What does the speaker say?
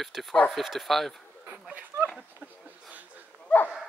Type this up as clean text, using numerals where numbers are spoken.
54, 55. Oh my God.